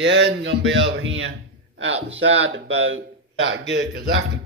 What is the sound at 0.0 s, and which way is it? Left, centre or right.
Speech, right.